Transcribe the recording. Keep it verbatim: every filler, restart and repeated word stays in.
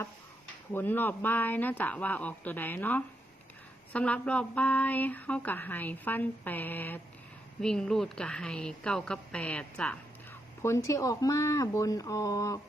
ผลรอบบ่ายนะจ๊ะว่าออกตัวใดเนาะ สำหรับรอบบ่ายเฮาก็ให้ฟันแปด วิ่งรูดก็ให้เก้ากับแปดจ้ะ ผลที่ออกมาบนออก